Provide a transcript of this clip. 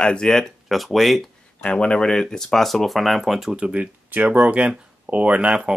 As yet. Just wait, and whenever it's possible for 9.2 to be jailbroken or 9.1.